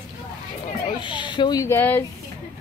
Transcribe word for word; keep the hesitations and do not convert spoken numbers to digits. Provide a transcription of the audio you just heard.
I'll show you guys.